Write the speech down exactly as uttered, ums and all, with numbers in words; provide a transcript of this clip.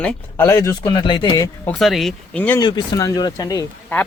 అలాగే చూసుకున్నట్లయితే ఒకసారి ఇంజన్ చూపిస్తున్నాను, చూడొచ్చండి.